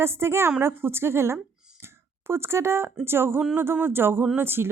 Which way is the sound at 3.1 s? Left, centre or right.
Right.